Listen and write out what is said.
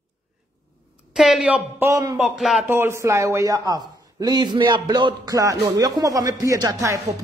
Tell your bumbo clot old fly where you have. Leave me a blood clot alone. You come over my page and type up.